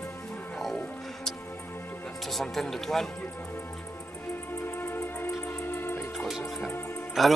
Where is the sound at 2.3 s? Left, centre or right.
Centre.